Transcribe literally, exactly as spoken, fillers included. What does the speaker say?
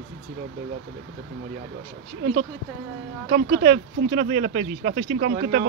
Investițiilor derulate de către Primăria Brașov. Și în tot, cam câte funcționează ele pe zi? Ca să știm cam câte.